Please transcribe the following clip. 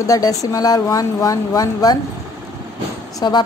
The decimal are 1 1 1 1. So अब आप।